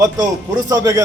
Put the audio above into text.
ಮತ್ತು ಪುರಸಭೆಗೆ.